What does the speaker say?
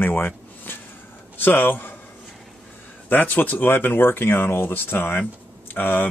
Anyway, so that's what I've been working on all this time.